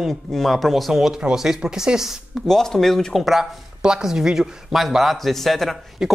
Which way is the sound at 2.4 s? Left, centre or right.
Centre.